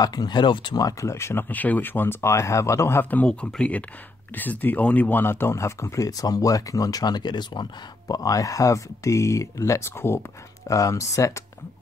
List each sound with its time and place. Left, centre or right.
0.0 s speech: left
0.8 s speech: left
1.5 s speech: left
3.3 s speech: centre; by 7.6 s left
8.1 s speech: left
10.7 s speech: left